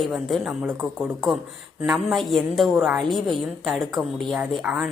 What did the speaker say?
வந்து நம்மளுக்கு கொடுக்கும். நம்ம எந்த ஒரு அழிவையும் தடுக்க முடியாது.